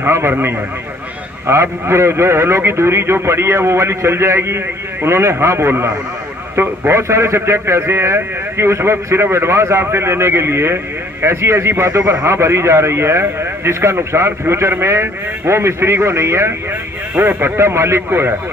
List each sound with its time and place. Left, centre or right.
0.0 s speech: right